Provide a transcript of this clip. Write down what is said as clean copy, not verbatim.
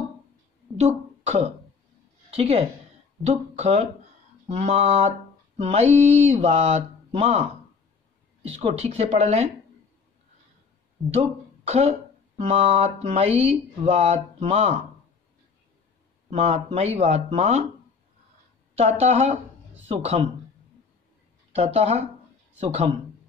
दुख, ठीक है, दुख मात्मैवात्मा, इसको ठीक से पढ़ लें, दुख मात्मैवात्मा, मात्मैवात्मा ततः सुखम, ततः सुखम।